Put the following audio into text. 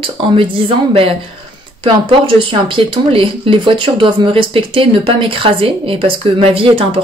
En me disant, ben, peu importe, je suis un piéton, les voitures doivent me respecter, ne pas m'écraser, et parce que ma vie est importante.